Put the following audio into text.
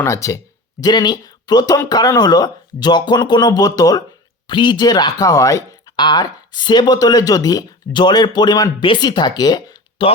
আছে, জেনে নিই। প্রথম কারণ হলো, যখন কোনো বোতল ফ্রিজে রাখা হয় আর সে বোতলে যদি জলের পরিমাণ বেশি থাকে।